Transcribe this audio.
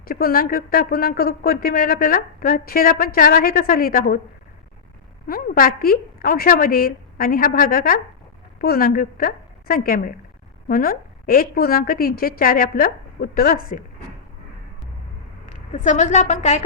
चे पूर्णांकयुक्त अपूर्णांक रूप कोणते मिळेल आपल्याला? तर छेद आपण 4 आहे तसा लिहित आहोत, बाकी अंशामध्ये येईल आणि हा भागाकार पूर्णांकयुक्त संख्या मिळेल. म्हणून 1.3 4 हे आपलं उत्तर असेल. तर समजलं आपण काय?